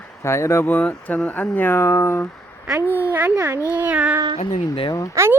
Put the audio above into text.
자, 여러분, 저는 안녕. 아니, 아니에요. 안녕인데요. 아니.